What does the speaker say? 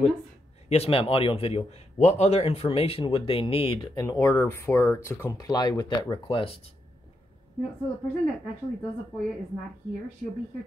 Yes, ma'am, audio and video. What other information would they need in order to comply with that request? You know, so the person that actually does the FOIA is not here. She'll be here.